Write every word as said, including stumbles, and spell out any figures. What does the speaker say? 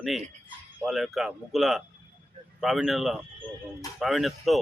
వాళ్ళ యొక్క ముగ్గుల ప్రావీణ్య ప్రావీణ్యతతో.